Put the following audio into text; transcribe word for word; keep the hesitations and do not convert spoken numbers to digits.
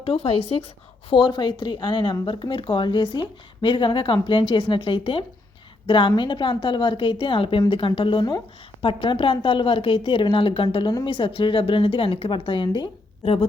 Two five six four five three అనే నెంబర్కి మీరు కాల్ చేసి మీరు కనుక కంప్లైంట్ చేసినట్లయితే గ్రామీణ ప్రాంతాల వారికి అయితే నలభై ఎనిమిది గంటల్లోనూ, పట్టణ ప్రాంతాల వారికి అయితే ఇరవై నాలుగు గంటల్లోనూ మీ సబ్సిడీ డబ్బులు అనేది వెనక్కి పడతాయండి. ప్రభుత్వం.